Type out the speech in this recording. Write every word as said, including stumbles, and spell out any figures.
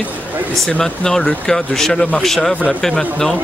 Et c'est maintenant le cas de Shalom Arshav, la paix maintenant.